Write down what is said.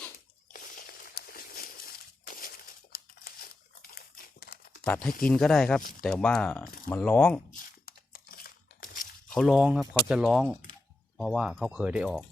ตัดให้กินก็ได้ครับ แต่ว่ามันร้อง เขาร้องครับ เขาจะร้อง เพราะว่าเขาเคยได้ออก